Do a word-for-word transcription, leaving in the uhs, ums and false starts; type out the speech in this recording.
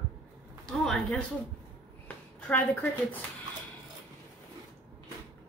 Oh, I guess we'll try the crickets.